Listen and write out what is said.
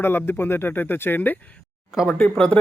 కూడా లబ్ధి పొందేటట్టయితే చేయండి. కాబట్టి ప్రతి